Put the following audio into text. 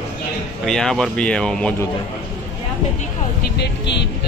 और यहाँ पर भी है वो मौजूद है। यहाँ पे दिखाओ तिब्बत की।